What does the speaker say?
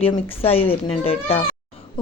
മിക്സായി വരുന്നുണ്ട് കേട്ടോ.